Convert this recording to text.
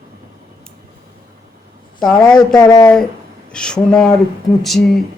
তারায় তারায় সোনার কুচি।